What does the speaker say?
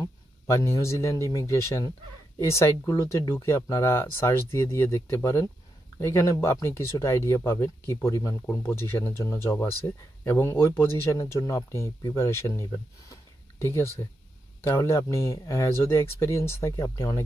বা New Zealand immigration, এই সাইটগুলোতে ঢুকে আপনারা সার্চ দিয়ে দিয়ে দেখতে পারেন। এখানে আপনি কিছুটা আইডিয়া পাবেন কি পরিমাণ কোন পজিশনের জন্য জব আছে এবং ওই পজিশনের জন্য আপনি প্রিপারেশন নেবেন, ঠিক আছে? তাহলে আপনি যদি এক্সপেরিয়েন্স থাকে আপনি অনেক।